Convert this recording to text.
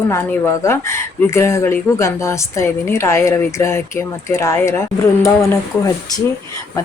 ನಾನಿವಾಗ ವಿಗ್ರಹಗಳಿಗೂ ಗಂಧ ಹಚ್ತಾ ಇದ್ದೀನಿ. ರಾಯರ ವಿಗ್ರಹಕ್ಕೆ ಮತ್ತು ರಾಯರ ಬೃಂದಾವನಕ್ಕೂ ಹಚ್ಚಿ.